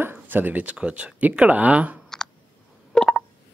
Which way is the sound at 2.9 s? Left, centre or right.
Centre.